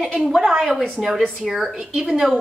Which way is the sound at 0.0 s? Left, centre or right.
Centre.